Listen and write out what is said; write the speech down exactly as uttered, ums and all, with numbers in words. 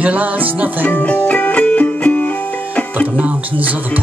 Here lies nothing but the mountains of the